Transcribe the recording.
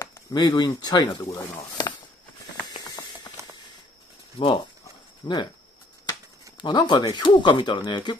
Made in China でございます。まあ、ね。まあなんかね、評価見たらね、結